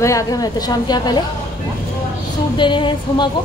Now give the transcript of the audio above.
भाई आगे हम एहतशाम किया, पहले सूट देने हैं हुमा को।